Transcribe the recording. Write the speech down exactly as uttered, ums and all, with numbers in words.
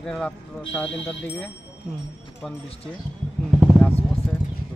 রাত্র সাড়ে তিনটার দিকে হুম তুফান বৃষ্টি, হুম গাছ পড়ছে।